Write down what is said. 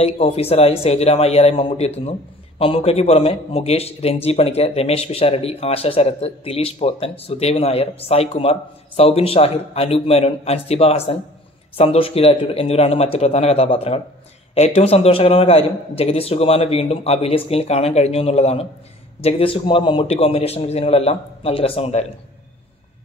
ഓഫീസറായി സേതുരാമ അയ്യരായി മമ്മൂട്ടി എത്തുന്നു. മമ്മൂക്കയ്ക്ക് പുറമെ മുകേഷ്, രഞ്ജി പണിക്കർ, രമേശ് പിഷാരടി, ആശ ശരത്ത്, ദിലീഷ് പോത്തൻ, സുദേവ് നായർ, സായ് കുമാർ, സൗബിൻ ഷാഹിർ, അനൂപ് മേനോൻ, അൻസിബ ഹസൻ, സന്തോഷ് കീഴാറ്റൂർ എന്നിവരാണ് മറ്റ് പ്രധാന കഥാപാത്രങ്ങൾ. ഏറ്റവും സന്തോഷകരമായ കാര്യം ജഗതി ശ്രീകുമാറിനെ വീണ്ടും ആ വലിയ സ്ക്രീനിൽ കാണാൻ കഴിഞ്ഞു എന്നുള്ളതാണ്. ജഗതി ശ്രീകുമാർ മമ്മൂട്ടി കോമ്പിനേഷൻ സീനുകളെല്ലാം നല്ല രസമുണ്ടായിരുന്നു.